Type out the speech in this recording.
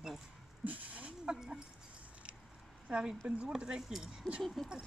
Buff. Sag ich bin so dreckig.